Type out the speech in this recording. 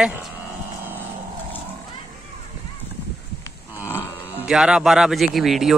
11-12 बजे की वीडियो।